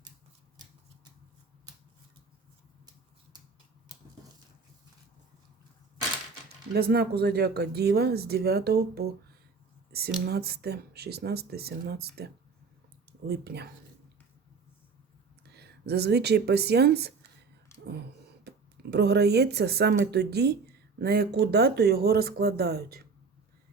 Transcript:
Для знаку зодіака Діва з 9 по 17, 16, 17 липня. Зазвичай пасьянс програється саме тоді, на яку дату його розкладають.